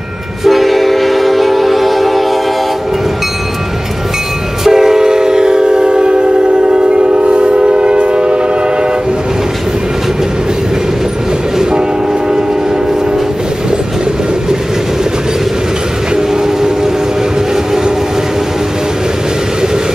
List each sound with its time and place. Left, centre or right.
0.5 s train: centre
4.6 s train: centre; by 8.4 s right